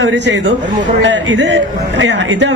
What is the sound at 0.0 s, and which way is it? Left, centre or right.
A man's voice, right.